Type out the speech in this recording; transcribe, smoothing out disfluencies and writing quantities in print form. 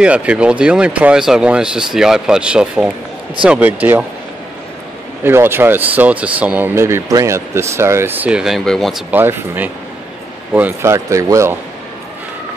Yeah, people, the only prize I want is just the iPod Shuffle. It's no big deal. Maybe I'll try to sell it to someone, or maybe bring it this Saturday, see if anybody wants to buy it from me. Or in fact, they will.